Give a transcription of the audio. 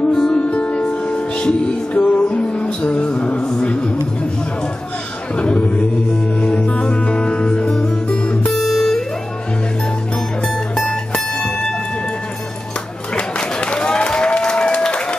She goes away.